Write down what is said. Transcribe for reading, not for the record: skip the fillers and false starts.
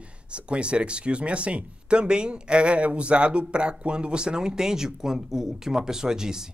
conhecer excuse me assim. Também é usado para quando você não entende o que uma pessoa disse.